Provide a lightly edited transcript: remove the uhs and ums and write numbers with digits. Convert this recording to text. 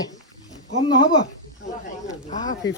কম নহ'ব।